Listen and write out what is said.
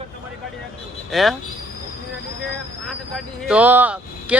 હે તો કે.